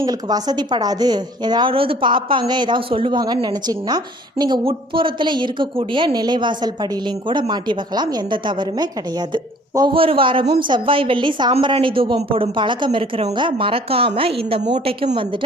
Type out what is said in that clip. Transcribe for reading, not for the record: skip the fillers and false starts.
எங்களுக்கு வசதிப்படாது, ஏதாவது பார்ப்பாங்க ஏதாவது சொல்லுவாங்கன்னு நினச்சிங்கன்னா நீங்கள் உட்புறத்தில் இருக்கக்கூடிய நிலைவாசல் படியிலையும் கூட மாட்டி வைக்கலாம், எந்த தவறுமே கிடையாது. ஒவ்வொரு வாரமும் செவ்வாய் வெள்ளி சாம்பிராணி தூபம் போடும் பழக்கம் இருக்கிறவங்க மறக்காமல் இந்த மூட்டைக்கும் வந்துட்டு.